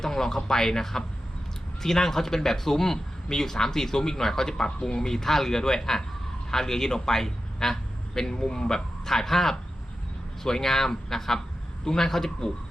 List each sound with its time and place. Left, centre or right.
0.0 s a man's voice: centre